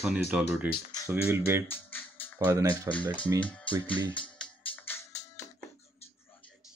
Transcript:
One is downloaded, so we will wait for the next one. Let me quickly.